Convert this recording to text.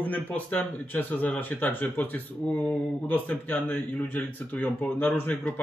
Głównym postem. Często zdarza się tak, że post jest udostępniany i ludzie licytują na różnych grupach.